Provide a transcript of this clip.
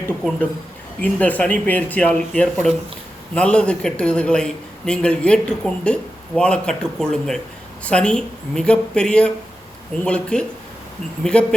கேட்டுக்கொண்டும் இந்த சனி பெயர்ச்சியால் ஏற்படும் நல்லது கெட்டதுகளை நீங்கள் ஏற்றுக்கொண்டு வாழ கற்றுக்கொள்ளுங்கள். சனி மிகப்பெரிய உங்களுக்கு மிகப்பெரிய.